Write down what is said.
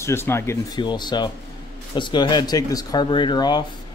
It's just not getting fuel. So let's go ahead and take this carburetor off.